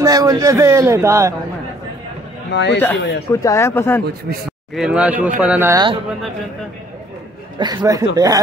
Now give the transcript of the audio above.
नहीं, मुझसे से ये लेता है। कुछ आया पसंद? कुछ भी। ग्रीन वाला शूज पसंद आया?